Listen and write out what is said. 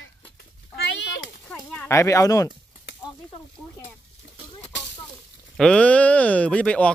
ไอ้ไปเอาโน่น ออกที่ช่องกูแขก เออ ไม่ใช่ไปออก